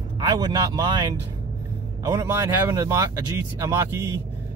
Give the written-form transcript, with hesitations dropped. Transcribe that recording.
I wouldn't mind having a Mach-E.